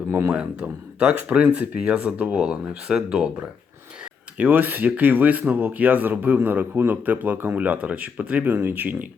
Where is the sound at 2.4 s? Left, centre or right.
Centre.